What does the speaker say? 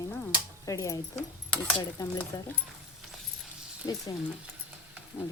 Ready ಆಯಿತು. ಈ ಕಡೆ ತಂಬುಳಿ ಸಾರು, ಬಿಸಿ ಅನ್ನ. ನೋಡಿ.